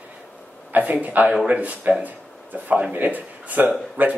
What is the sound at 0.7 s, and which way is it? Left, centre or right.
Speech, right.